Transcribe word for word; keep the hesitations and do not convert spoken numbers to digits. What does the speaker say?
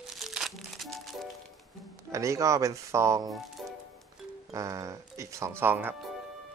อันนี้ก็เป็นซอง อ่าอีกสองซองครับ